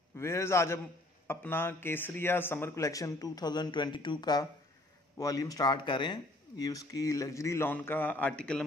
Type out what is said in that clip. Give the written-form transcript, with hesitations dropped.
Wears आज हम अपना केसरिया समर कलेक्शन 2022 का वॉल्यूम स्टार्ट करें। ये उसकी लग्जरी लॉन का आर्टिकल।